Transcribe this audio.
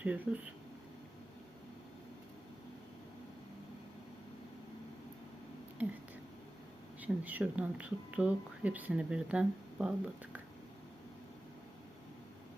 Tutuyoruz. Evet. Şimdi şuradan tuttuk. Hepsini birden bağladık.